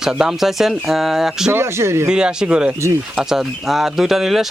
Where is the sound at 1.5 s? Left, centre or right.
Right.